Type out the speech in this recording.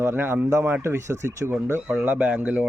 പറഞ്ഞാൽ അന്ധമായിട്ട് വിശ്വസിച്ചുകൊണ്ട് ഉള്ള ബാങ്ക് ലോൺ.